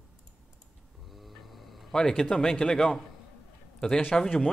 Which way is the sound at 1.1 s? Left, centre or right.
Centre.